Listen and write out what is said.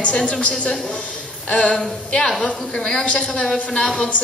Het centrum zitten. Ja, wat moet ik er meer over zeggen? We hebben vanavond.